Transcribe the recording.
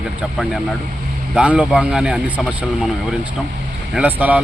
దగ్గర చెప్పండి అన్నాడు. దానిలో భాగంగానే అన్ని సమస్యలను మనం వివరించడం, ఇళ్ల స్థలాలు.